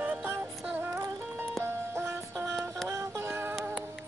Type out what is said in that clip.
Ghost anymore. Lost the love I loved the most.